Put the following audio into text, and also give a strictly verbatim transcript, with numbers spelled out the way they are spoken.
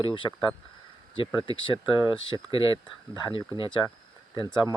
येऊ शकतात. जे प्रतीक्षित शेतकरी आहेत धान विकण्याच्या, त्यांचा.